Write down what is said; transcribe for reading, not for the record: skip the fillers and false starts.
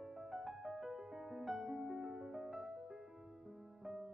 (no speech)